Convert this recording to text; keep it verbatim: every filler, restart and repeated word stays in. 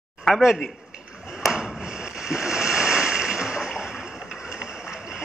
I'm ready.